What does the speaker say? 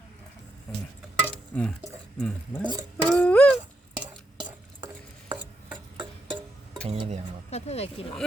อืม อย่างนี้เดียว ก็เธอกินเหรอ